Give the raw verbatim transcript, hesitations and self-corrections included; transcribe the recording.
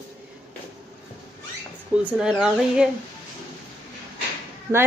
School से नायरा आ गई है। नायरा।